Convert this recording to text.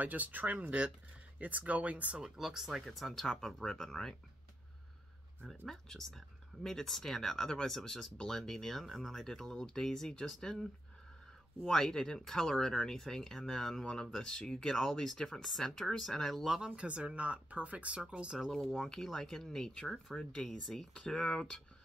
I just trimmed it. It's going so it looks like it's on top of ribbon, right? And it matches that. I made it stand out. Otherwise it was just blending in. And then I did a little daisy just in white. I didn't color it or anything. And then one of the, you get all these different centers, and I love them because they're not perfect circles. They're a little wonky like in nature for a daisy. Cute.